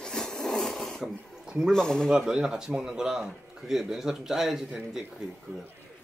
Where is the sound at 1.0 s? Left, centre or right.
Centre.